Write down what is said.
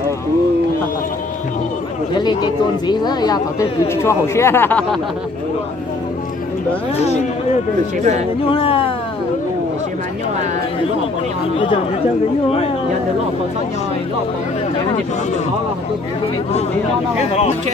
Yog li ces txuas ntxiv xwb, yog thaum twg kwv tsis tshua haum siab.